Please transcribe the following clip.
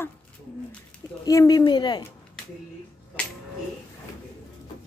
ये भी मेरा है।